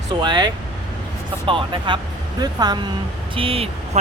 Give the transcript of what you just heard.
สวย สปอร์ตนะครับ ด้วยความที่